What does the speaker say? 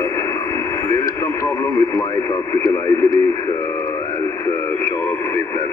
There is some problem with my transmission, I believe, as Shaurab said that.